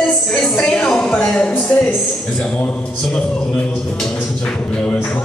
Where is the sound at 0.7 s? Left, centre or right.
Centre.